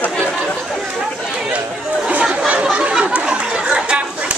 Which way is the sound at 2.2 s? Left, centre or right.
Right.